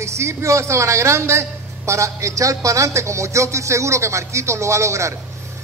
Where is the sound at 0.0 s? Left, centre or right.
Right.